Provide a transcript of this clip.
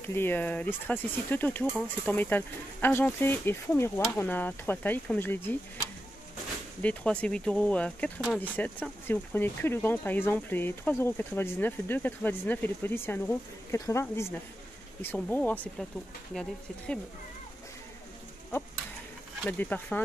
Les strass ici tout autour, hein, c'est en métal argenté et fond miroir. On a trois tailles comme je l'ai dit. Les trois c'est 8,97 €. Si vous prenez que le grand par exemple, les 3,99 €, 2,99 € et le petit c'est 1,99 €. Ils sont beaux hein, ces plateaux. Regardez, c'est très beau. Hop, mettre des parfums,